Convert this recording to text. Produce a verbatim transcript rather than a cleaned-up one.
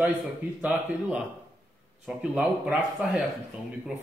Isso aqui, tá aquele lá. Só que lá o prato tá reto, então o microfone.